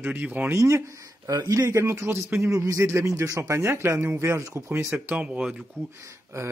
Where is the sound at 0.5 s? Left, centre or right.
Right.